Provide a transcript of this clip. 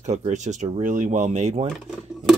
Cooker. It's just a really well-made one.